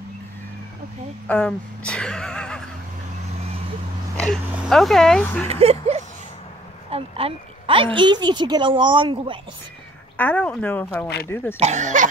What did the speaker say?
Okay. Okay. I'm easy to get along with. I don't know if I want to do this anymore.